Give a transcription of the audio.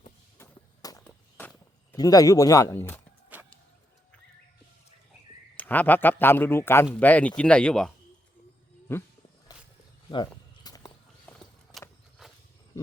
กินได้อยู่บ่ยอดอันนี้ หาผักกับตามฤดูกาล ใบอันนี้กินได้อยู่บ่ หึ เออ